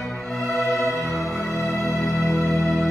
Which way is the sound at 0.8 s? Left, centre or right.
Left.